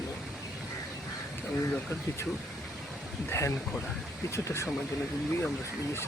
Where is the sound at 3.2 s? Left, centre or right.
Left.